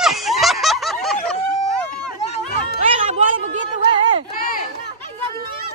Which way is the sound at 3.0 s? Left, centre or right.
Centre.